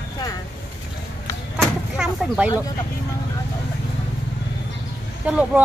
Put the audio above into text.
ចា កាត់ខំទៅ8លក់ យកតែ20000ឲ្យបង ចុះលក់។